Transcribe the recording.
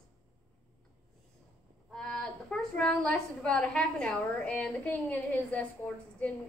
The first round lasted about a half an hour, and the king and his escorts didn't